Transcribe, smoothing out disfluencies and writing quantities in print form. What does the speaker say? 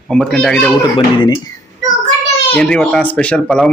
9 ಗಂಟೆ ಆಗಿದೆ, ಊಟಕ್ಕೆ ಬಂದಿದ್ದೀನಿ. ಏನ್ರಿ ಇವತ್ತ ಸ್ಪೆಷಲ್ ಪಲಾವ್?